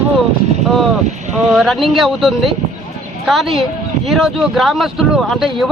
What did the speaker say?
రన్నింగే అవుతుంది. కానీ ఈరోజు గ్రామస్తులు అంటే యువ